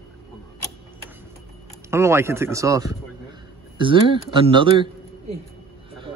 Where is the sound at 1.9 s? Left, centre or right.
Centre.